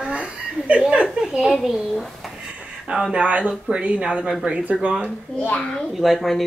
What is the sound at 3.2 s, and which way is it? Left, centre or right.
Speech, right.